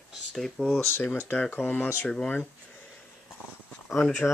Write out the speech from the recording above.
Staple, same with Dark Hole and Monster Reborn. On the